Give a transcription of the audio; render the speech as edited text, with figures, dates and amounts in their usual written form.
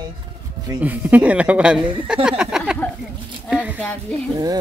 27. La Juanita.